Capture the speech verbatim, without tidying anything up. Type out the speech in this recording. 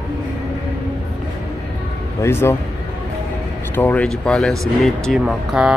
Ndio hizo storage pale, simiti, makaa.